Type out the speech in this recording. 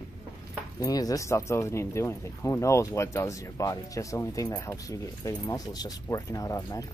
The thing is, this stuff doesn't even do anything. Who knows what does to your body? Just the only thing that helps you get bigger muscles is just working out automatically.